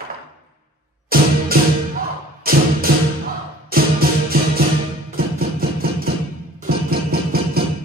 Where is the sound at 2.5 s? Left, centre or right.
Right.